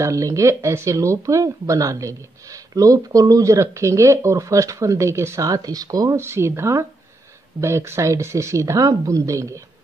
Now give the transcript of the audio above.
डाल लेंगे, ऐसे लूप बना लेंगे। लूप को लूज रखेंगे और फर्स्ट फंदे के साथ इसको सीधा बैक साइड से सीधा बुन देंगे।